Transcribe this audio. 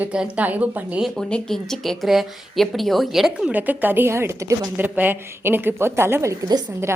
தயவு பண்ணி உன்னை கெஞ்சி கேட்குறேன். எப்படியோ எடக்கு முடக்கு கதையாக எடுத்துட்டு வந்திருப்ப. எனக்கு இப்போ தலை வலிக்குது சந்திரா.